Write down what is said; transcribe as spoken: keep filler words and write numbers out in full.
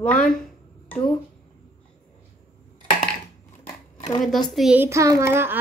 One two. तो फिर दोस्तों यही था हमारा।